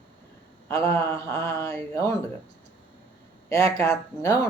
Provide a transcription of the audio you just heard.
అలా హాయిగా ఉండగలుగుతాం, ఏకాత్మంగా.